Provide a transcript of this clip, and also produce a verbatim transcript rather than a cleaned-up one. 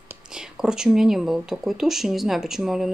Короче, у меня не было такой туши. Не знаю, почему Алена.